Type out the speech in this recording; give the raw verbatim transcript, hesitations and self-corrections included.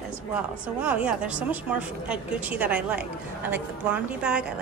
As well. So wow, yeah, there's so much more at Gucci that I like. I like the Blondie bag. I like